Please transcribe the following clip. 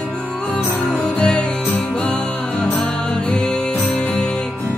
Guru Deva Hare.